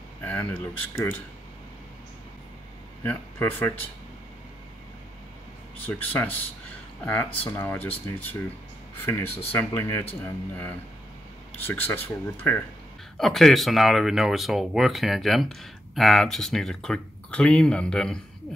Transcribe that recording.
And it looks good. Yeah, perfect. Success. So now I just need to finish assembling it and successful repair. Okay, so now that we know it's all working again, I just need to click clean and then